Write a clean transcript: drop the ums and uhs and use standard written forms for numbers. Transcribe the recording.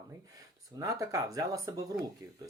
Тобто вона така взяла себе в руки. Тобто